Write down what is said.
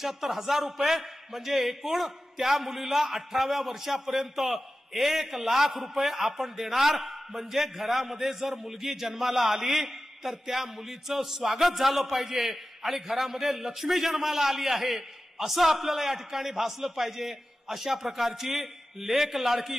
75,000 रुपये, म्हणजे एकूण त्या मुलीला 18व्या वर्षापर्यंत 1 लाख रुपये आपण देणार. म्हणजे घरामध्ये जर मुलगी जन्माला आली तर त्या मुलीचं स्वागत झालं पाहिजे आणि घरामध्ये लक्ष्मी जन्माला आली आहे असं आपल्याला या ठिकाणी भासलं पाहिजे. अशा प्रकारची लेक लाडकी.